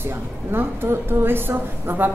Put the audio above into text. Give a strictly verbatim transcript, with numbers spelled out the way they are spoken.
¿No? Todo, todo eso nos va.